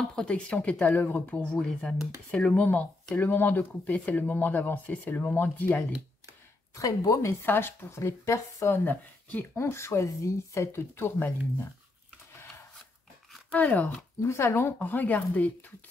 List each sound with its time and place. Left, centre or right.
0.1 s speech: centre
1.6 s speech: centre
2.6 s speech: left
6.7 s speech: left
7.4 s speech: left
9.6 s speech: left
13.5 s speech: left
14.2 s speech: left